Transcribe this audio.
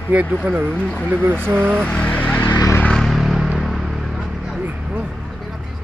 यहाँ दोकानहरू पनि खोलेको रहेछ। हो।